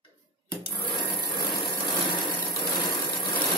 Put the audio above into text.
(no speech)